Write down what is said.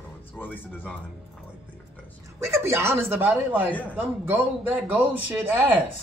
Well, at least the design. I like the that's. We could be honest about it. Like, that gold shit ass.